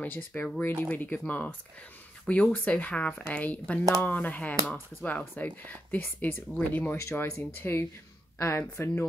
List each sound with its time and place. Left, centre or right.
0.0 s speech: left
2.5 s speech: left
7.0 s speech: left